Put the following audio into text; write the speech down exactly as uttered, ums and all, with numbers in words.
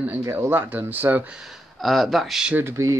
And get all that done. So uh, that should be.